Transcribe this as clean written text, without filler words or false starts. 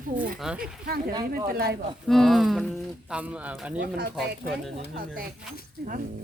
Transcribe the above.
ฮะ ข้างแถวนี้ไม่เป็นไรบอก อืม มันตำอ่ะอันนี้มันขอบชนอันนี้นิดนึง แตกไหม